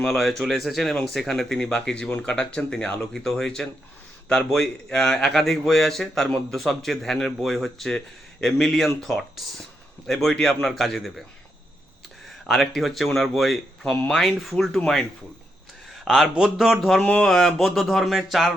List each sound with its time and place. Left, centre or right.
0.0 s speech: centre
1.5 s speech: left; by 11.1 s centre
12.5 s speech: centre
16.0 s speech: centre
17.0 s speech: left
17.2 s speech: centre